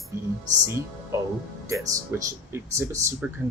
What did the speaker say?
YBCO disk, which exhibits